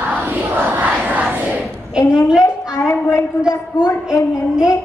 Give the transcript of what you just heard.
In English, I am going to the school. In Hindi,